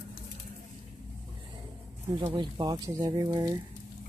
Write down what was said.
There's always boxes everywhere.